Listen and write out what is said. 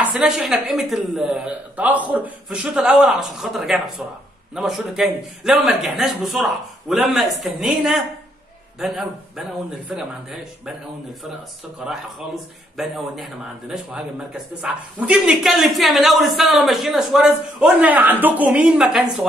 حسيناش إحنا بقيمة التأخر في الشوط الأول علشان خاطر رجعنا بسرعة، إنما الشوط الثاني لما ما رجعناش بسرعة ولما استنينا بان قوي، بان قوي ان الفرقة ما عندهاش، بان قوي ان الفرقة الثقة رايحة خالص، بان قوي ان إحنا ما عندناش مهاجم مركز 9، ودي بنتكلم فيها من أول السنة لما مشينا سواريز قلنا عندكم مين مكان سواريز؟